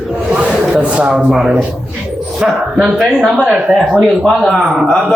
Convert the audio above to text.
ಸಾವಿರ ಮಾಡಿ. ನನ್ನ ಫ್ರೆಂಡ್ ನಂಬರ್ ಹೇಳ್ತೆ, ಅವನಿಗೆ ಒಂದು ಕಾಲ್. ಅದು.